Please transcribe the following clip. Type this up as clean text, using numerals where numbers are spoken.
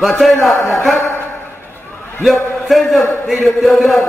Và xây lại nhà khách. Việc xây dựng thì được tương đương.